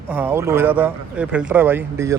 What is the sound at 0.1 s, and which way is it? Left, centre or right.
Speech, centre.